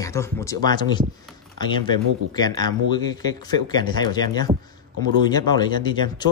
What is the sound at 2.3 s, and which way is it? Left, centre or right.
Speech, centre.